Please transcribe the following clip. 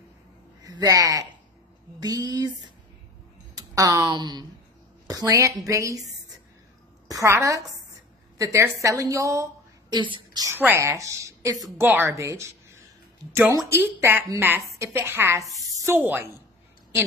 That these plant-based products that they're selling y'all is trash. It's garbage. Don't eat that mess if it has soy in.